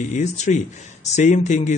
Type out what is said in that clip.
is 3. Same thing is